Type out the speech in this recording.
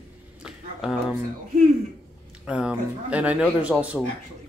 And I know there's also